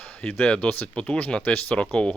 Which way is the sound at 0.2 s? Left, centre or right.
Centre.